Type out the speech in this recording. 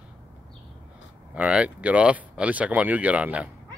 All right, get off. Alisa, come on, you get on now.